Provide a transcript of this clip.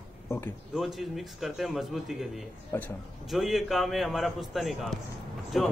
Okay. दो चीज mix करते हैं मजबूती के लिए। अच्छा। जो ये काम है हमारा पुश्तैनी काम है, जो।